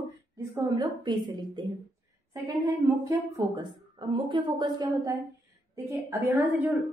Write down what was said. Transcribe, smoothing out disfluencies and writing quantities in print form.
जिसको हम लोग P से लिखते हैं। सेकंड है मुख्य फोकस। अब मुख्य फोकस क्या होता है, देखिए अब यहाँ से जो